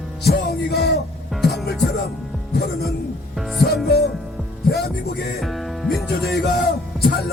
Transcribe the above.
정의가 강물처럼 흐르는 선거, 대한민국의 민주주의가.